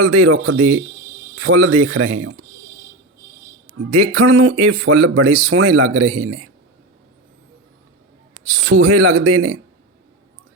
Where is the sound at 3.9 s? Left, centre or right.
Right.